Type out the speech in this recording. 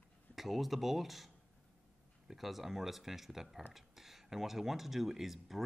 Close the bolt because I'm more or less finished with that part. And what I want to do is